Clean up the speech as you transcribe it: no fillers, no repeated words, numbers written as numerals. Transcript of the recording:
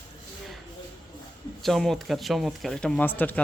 চমৎকার চমৎকার, এটা মাস্টার্ড।